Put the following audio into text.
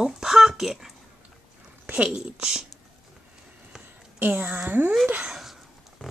Pocket page. And